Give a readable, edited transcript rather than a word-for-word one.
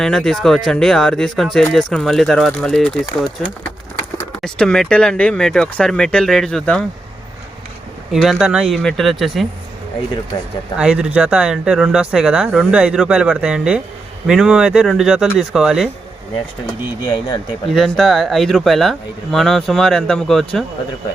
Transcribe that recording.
అయినా తీసుకోవచ్చండి. 6 తీసుకొని సేల్ చేసుకుని మళ్ళీ తర్వాత మళ్ళీ తీసుకోవచ్చు. నెక్స్ట్ మెట్టెల్ అండి. ఒకసారి మెట్టెల్ రేటు చూద్దాం. ఇవెంతన్నా ఈ మెట్టెలు వచ్చేసి? 5 రూపాయలు జత. 5 జత అంటే 2 వస్తాయి కదా, 2 5 రూపాయలు పడతాయండి. మినిమం అయితే 2 జతలు తీసుకోవాలి. నెక్స్ట్ ఇది అయినా అంతే. ఇదంతా 5 రూపాయల? మనం సుమారు ఎంత అమ్ముకోవచ్చు? 10 రూపాయలు.